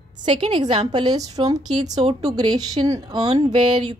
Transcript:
Second example is from Keats' Ode to Grecian Urn, where you